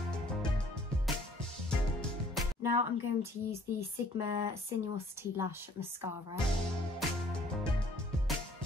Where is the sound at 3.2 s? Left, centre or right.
Centre.